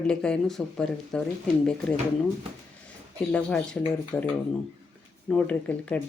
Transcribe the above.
ಕಡ್ಲೆಕಾಯಿನೂ super ಇರ್ತಾವೆ ರೀ, ತಿನ್ಬೇಕು ರೀ ಅದನ್ನು. ತಿನ್ಲಕ್ಕೆ ಭಾಳ ಚಲೋ ಇರ್ತಾವೆ ರೀ ಅವನು. ನೋಡಿರಿ ಕಲ್ಲಿ.